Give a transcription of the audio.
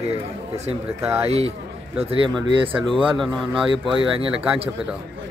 Que siempre está ahí. El otro día me olvidé de saludarlo, no había podido venir a la cancha, pero